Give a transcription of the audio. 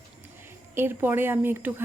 এরপরে আমি একটু।